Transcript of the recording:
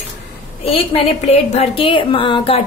एक मैंने प्लेट भर के।